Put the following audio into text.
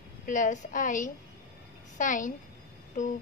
Plus I sine 2.